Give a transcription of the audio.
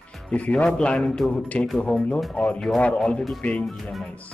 If you are planning to take a home loan or you are already paying EMIs.